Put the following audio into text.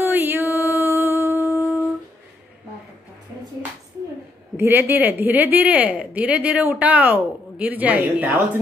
You. धीरे धीरे धीरे धीरे धीरे धीरे उठाओ, गिर जाएगी।